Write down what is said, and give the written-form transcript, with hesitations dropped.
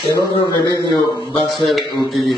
El otro remedio va a ser utilizado.